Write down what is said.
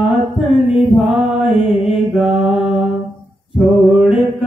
साथ निभाएगा। छोड़।